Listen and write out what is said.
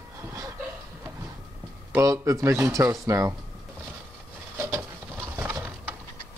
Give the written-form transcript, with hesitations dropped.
Well, it's making toast now.